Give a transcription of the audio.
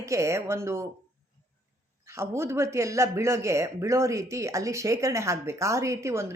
ಅದಕ್ಕೆ ಒಂದು ಆ ಊದುಬತ್ತಿ ಎಲ್ಲ ಬೀಳೋ ರೀತಿ ಅಲ್ಲಿ ಶೇಖರಣೆ ಆಗಬೇಕು. ಆ ರೀತಿ ಒಂದು.